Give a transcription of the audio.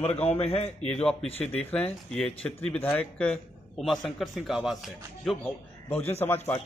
गांव में है। ये जो आप पीछे देख रहे हैं ये क्षेत्रीय विधायक उमाशंकर सिंह का आवास है, जो बहुजन समाज पार्टी।